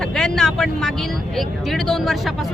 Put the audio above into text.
सगळ्यांना आपण मागील 1-1.5-2 वर्षापासून.